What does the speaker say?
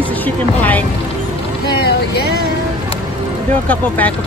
Chicken pie. Hell yeah. Do a couple backup.